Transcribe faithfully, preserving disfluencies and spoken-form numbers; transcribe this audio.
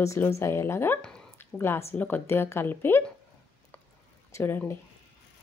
Loose loose అయ్యేలాగా గ్లాసులో కొద్దిగా కలిపి చూడండి.